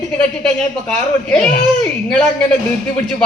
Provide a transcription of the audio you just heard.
കെട്ടിട്ടാ ഞാൻ ഇപ്പൊ കാറ്. ഏയ്, നിങ്ങളങ്ങനെ ധൃതി പിടിച്ച്.